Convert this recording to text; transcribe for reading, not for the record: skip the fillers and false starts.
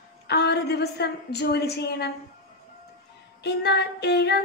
6 ദിവസം ജോലി ചെയ്യണം, എന്നാൽ ഏഴാം